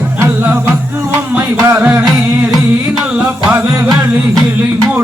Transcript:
நல்ல பக்குவம்மை வரநேரி நல்ல பவைகளி கிளி.